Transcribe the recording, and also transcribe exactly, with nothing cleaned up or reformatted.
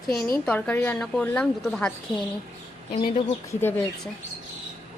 খেয়ে নিই, তরকারি রান্না করলাম, দুটো ভাত খেয়ে নিই, এমনিতে খুব খিদে পেয়েছে।